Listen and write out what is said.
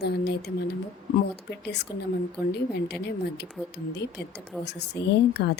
దాన్ని అయితే మనము మూత పెట్టేసుకున్నాం అనుకోండి, వెంటనే మగ్గిపోతుంది. పెద్ద ప్రాసెస్ ఏం కాదు.